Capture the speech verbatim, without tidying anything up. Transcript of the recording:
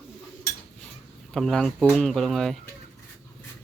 กำลังปรุงไปลงเลย.